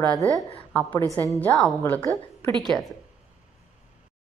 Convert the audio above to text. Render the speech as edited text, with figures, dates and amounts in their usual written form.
கூடாது. அப்படி செஞ்சால் அவங்களுக்கு பிடிக்காது.